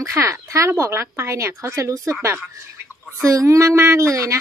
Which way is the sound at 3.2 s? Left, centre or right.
Right.